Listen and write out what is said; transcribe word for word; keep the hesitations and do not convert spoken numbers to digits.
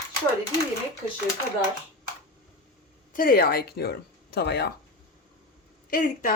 Şöyle bir yemek kaşığı kadar tereyağı ekliyorum tavaya. Eridikten